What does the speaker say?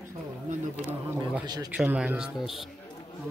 Sağ olun. Mən də buradan hamıya Allah təşəkkür edirəm. köməyinizdə olsun.